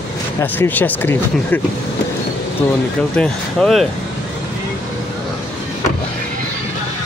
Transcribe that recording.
Ice cream शैसक्रीम। तो निकलते हैं। ओए।